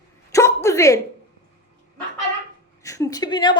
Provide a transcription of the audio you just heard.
Çok güzel. Bak bana. Şunun tipine.